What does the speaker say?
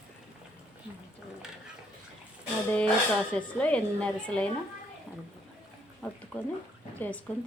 అదే ప్రాసెస్లో ఎన్ని అరిసెలైనా ఒత్తుకొని చేసుకొని.